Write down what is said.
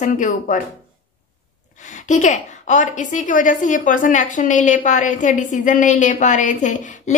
के ऊपर, ठीक है। और इसी की वजह से ये पर्सन एक्शन नहीं ले पा रहे थे, डिसीजन नहीं ले पा रहे थे।